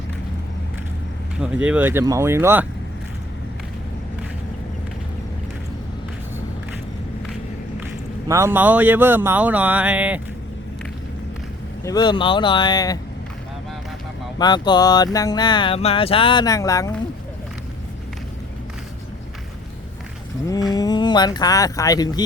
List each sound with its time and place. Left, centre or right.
1.4 s speech: centre
8.3 s speech: centre
11.8 s speech: centre
14.3 s speech: centre
20.7 s speech: centre